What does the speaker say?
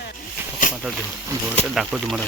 पप्पा आता जोडतं, दाखवतो तुम्हाला.